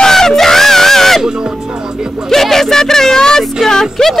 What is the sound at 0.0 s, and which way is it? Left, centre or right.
Crowd, centre.